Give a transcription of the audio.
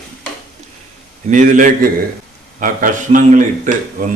ഇനി ഇതിലേക്ക് ആ കഷ്ണങ്ങളിട്ട് ഒന്ന്.